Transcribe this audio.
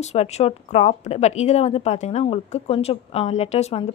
Sweat shirt cropped. But இதில் வந்து பார்த்தீங்கன்னா உங்களுக்கு கொஞ்சம் லெட்டர்ஸ் வந்து.